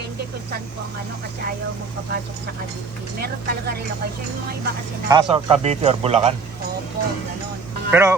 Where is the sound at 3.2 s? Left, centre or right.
Right.